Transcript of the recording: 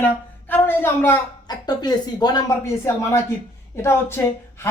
না, কারণ এই যে আমরা একটা পেয়েছি, গ নাম্বার পেয়েছি আল মানাকিব, এটা হচ্ছে।